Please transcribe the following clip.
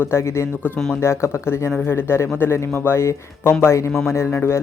ಗೊತ್ತಾಗಿದೆ ಎಂದು ಕುಸುಮ ಮುಂದೆ ಅಕ್ಕಪಕ್ಕದ ಜನರು ಹೇಳಿದ್ದಾರೆ. ಮೊದಲೇ ನಿಮ್ಮ ಬಾಯಿ ಬೊಂಬಾಯಿ, ನಿಮ್ಮ ಮನೆಯ ನಡುವೆ.